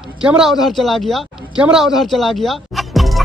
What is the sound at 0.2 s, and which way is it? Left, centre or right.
Speech, centre.